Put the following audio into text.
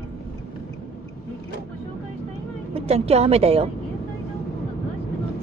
むっちゃん、今日雨だよ。